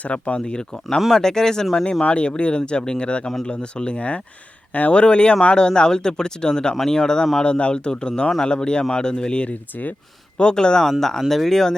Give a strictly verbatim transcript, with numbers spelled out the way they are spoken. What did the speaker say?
சிறப்பாக வந்து இருக்கும். நம்ம டெக்கரேஷன் பண்ணி மாடு எப்படி இருந்துச்சு அப்படிங்கிறத கமெண்ட்டில் வந்து சொல்லுங்கள். ஒரு வழியாக மாடு வந்து அவிழ்த்து பிடிச்சிட்டு வந்துட்டோம். மணியோட தான் மாடு வந்து அவிழ்த்து விட்டுருந்தோம். நல்லபடியாக மாடு வந்து வெளியேறிடுச்சு. போக்கில் தான் வந்தான். அந்த வீடியோ வந்து.